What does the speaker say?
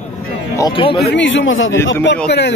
600 600 ming so'm sotib. Olib borib beradi.